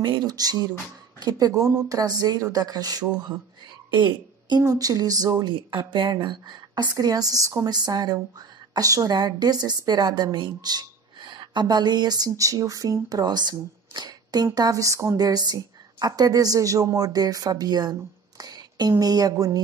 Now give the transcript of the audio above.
Primeiro tiro, que pegou no traseiro da cachorra e inutilizou-lhe a perna, as crianças começaram a chorar desesperadamente. A baleia sentia o fim próximo. Tentava esconder-se, até desejou morder Fabiano. Em meia agonia.